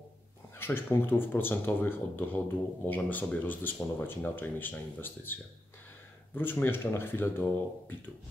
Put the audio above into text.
6 punktów procentowych od dochodu możemy sobie rozdysponować inaczej, mieć na inwestycje. Wróćmy jeszcze na chwilę do PIT-u.